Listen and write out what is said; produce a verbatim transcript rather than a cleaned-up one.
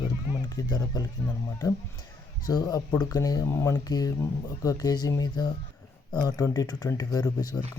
వరకు మనకి ధర పలికిందనమాట. సో అప్పుడు కానీ మనకి ఒక కేజీ మీద twenty to twenty five rupees వరకు.